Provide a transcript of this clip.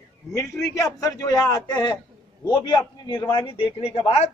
Military के अफसर जो यहाँ आते हैं वो भी अपनी निर्वाणी देखने के बाद।